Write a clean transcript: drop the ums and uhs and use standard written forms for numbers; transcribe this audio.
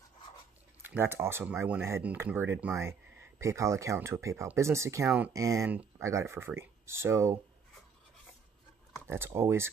That's awesome. I went ahead and converted my PayPal account to a PayPal business account, and I got it for free. So that's always